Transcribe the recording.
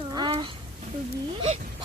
아, 여기.